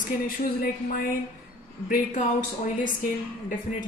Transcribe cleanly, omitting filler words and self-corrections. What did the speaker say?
Skin issues like mine, breakouts, oily skin, definitely.